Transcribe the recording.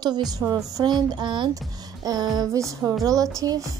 With her friend and with her relative.